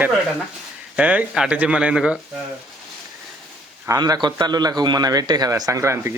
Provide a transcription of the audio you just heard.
ఏ అటు జిమ్మలు ఎందుకు? ఆంధ్ర కొత్త అల్లులకు మొన్న పెట్టే కదా సంక్రాంతికి.